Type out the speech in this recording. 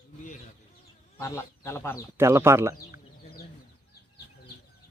పర్ల, తెల్ల పర్ల. తెల్లపార్ల.